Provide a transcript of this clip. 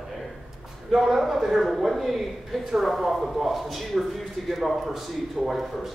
No, not about the hair, but when they picked her up off the bus, when she refused to give up her seat to a white person.